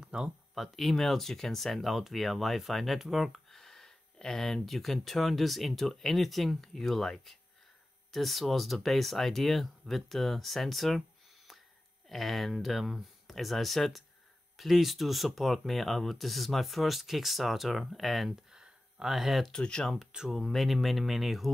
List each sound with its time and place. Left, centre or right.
0.0 s a sound: centre
0.6 s speech: centre
18.5 s a sound: centre
19.5 s speech: centre
20.1 s speech: centre
20.3 s speech: centre